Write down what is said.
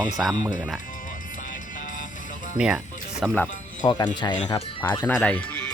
2-3 หมื่นนะ เนี่ยสำหรับพ่อกรรชัยนะครับผาชนะใด